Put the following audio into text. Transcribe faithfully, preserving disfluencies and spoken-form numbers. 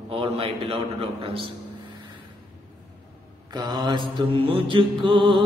All my beloved daughters. काश तुम मुझको।